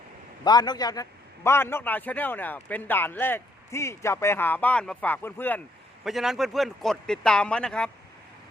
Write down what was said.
บ้านนอกดา Channel เนี่ยเป็นด่านแรกที่จะไปหาบ้านมาฝากเพื่อนๆ เพราะฉะนั้นเพื่อนๆกดติดตามไว้นะครับ